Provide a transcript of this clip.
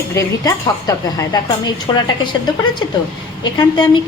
গ্রেভিটা থকথকে হয়। দেখো আমি এই ছোলাটাকে সেদ্ধ করেছি তো, এখানতে আমি।